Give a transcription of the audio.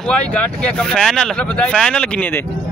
کوئی گھٹ کے۔ فائنل، فائنل کنے دے؟